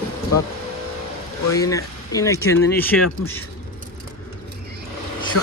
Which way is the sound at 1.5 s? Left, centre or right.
Centre.